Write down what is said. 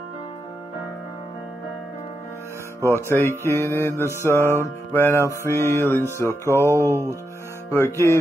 For taking in the sun when I'm feeling so cold. For giving.